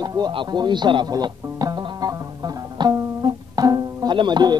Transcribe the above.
Ko a ko n sara fɔlɔ. Hadamaden.